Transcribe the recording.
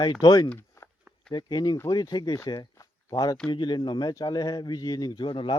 ધોઈને એક ઇનિંગ પૂરી થઈ ગઈ છે. ભારત ન્યૂઝીલેન્ડનો મેચ ચાલે છે. બીજી ઇનિંગ જોવાનો લાભ.